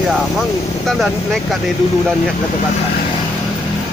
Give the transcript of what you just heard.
Ya, mang kita udah nekat dari dulu dan niat kata-kata.